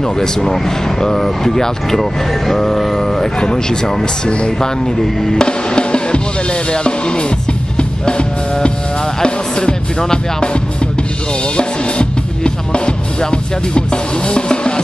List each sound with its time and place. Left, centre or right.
0.0 s speech: centre
5.3 s music: left